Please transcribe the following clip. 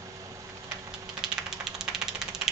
(no speech)